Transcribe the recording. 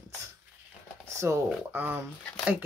So I